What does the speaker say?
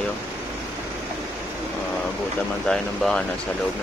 Abutan man tayo ng baha, nasa loob na.